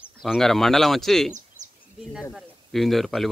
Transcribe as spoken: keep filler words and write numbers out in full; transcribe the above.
వంగర మండలం వచ్చి భీమదేవరపల్లి.